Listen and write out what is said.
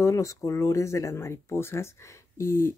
Todos los colores de las mariposas y